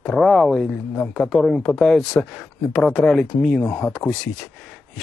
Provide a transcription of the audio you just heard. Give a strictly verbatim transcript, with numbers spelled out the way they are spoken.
Тралы, там, которыми пытаются протралить мину, откусить.